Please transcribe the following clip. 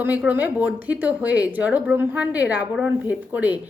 ক্রমে ক্রমে বর্ধিত হয়ে জড়ব্রহ্মাণ্ডের আবরণ ভেদ করে।